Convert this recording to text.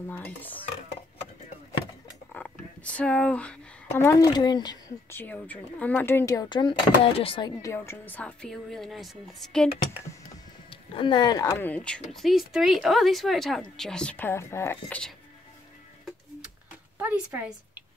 Nice. So I'm only doing deodorant. I'm not doing deodorant. They're just like deodorants that feel really nice on the skin. And then I'm going to choose these three. Oh, this worked out just perfect. Body sprays.